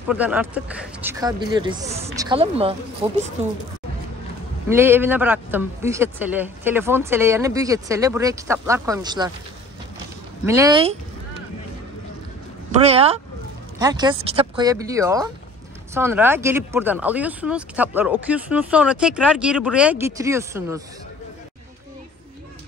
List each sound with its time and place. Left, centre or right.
0.1 s speech: centre
4.6 s speech: centre
10.4 s speech: centre
12.8 s speech: centre